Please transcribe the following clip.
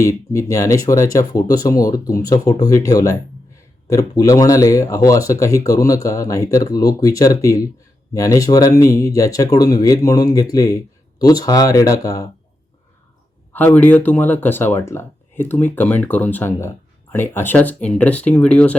मी ज्ञानेश्वराच्या फोटोसमोर तुमचा फोटोही ठेवला आहे. तर पुलं म्हणाले, अहो असं काही करू नका, नाहीतर लोक विचारतील ज्ञानेश्वरांनी ज्याच्याकडून वेद म्हणून घेतले तोच हा रेडा का? हा व्हिडिओ तुम्हाला कसा वाटला हे तुम्ही कमेंट करून सांगा आणि अशाच इंटरेस्टिंग व्हिडिओसाठी.